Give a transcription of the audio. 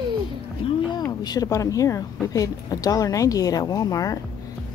Oh yeah, we should have bought them here. We paid $1.98 at Walmart.